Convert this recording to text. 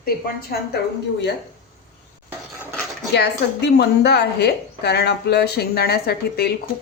ते पण छान तळून घेऊयात. गॅस अगदी मंद आहे, कारण आपलं शेंगदाण्यासाठी तेल खूप.